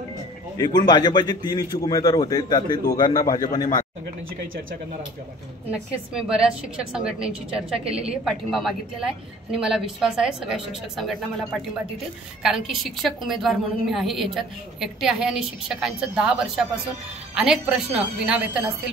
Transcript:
एकूण भाजपाचे 3 इच्छुक उमेदवार होते, त्यातले दोघांना भाजपाने संघटनेची काही चर्चा करणार आहात का पाठिंबा? नक्कीच, मी बऱ्याच शिक्षक संघटनेची चर्चा केलेली आहे, पाठिंबा मागितलेला आहे आणि मला विश्वास आहे सगळ्या शिक्षक संघटना मला पाठिंबा देतील, कारण की शिक्षक उमेदवार म्हणून मी आहे, याच्यात एकटे आहे आणि शिक्षकांचं 10 वर्षापासून अनेक प्रश्न विनावेतन असतील.